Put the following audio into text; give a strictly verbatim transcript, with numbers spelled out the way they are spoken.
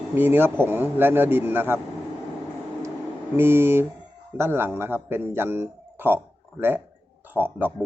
มีเนื้อผงและเนื้อดินนะครับ มีด้านหลังนะครับ เป็นยันเถาะและเถาะดอกบัว